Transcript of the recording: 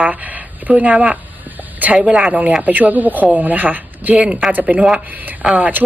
พูดง่ายว่า ใช้เวลาตรงเนี้ยไปช่วยผู้ปกครองนะคะ เช่นอาจจะเป็นว่า